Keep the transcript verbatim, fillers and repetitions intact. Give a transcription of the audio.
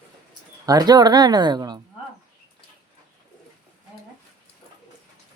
അരച്ച ഉടനെ തന്നെ തേക്കണോ? ആ. ഏ.